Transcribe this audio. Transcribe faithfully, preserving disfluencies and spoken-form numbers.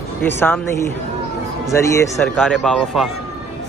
ये सामने ही ज़रिए सरकार बावफ़ा।